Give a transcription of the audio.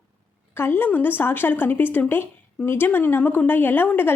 కళ్ళ ముందు సాక్ష్యాలు కనిపిస్తుంటే నిజమని నమ్మకుండా ఎలా ఉండగలరు?